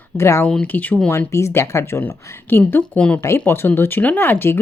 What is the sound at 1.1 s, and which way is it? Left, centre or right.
Speech, left.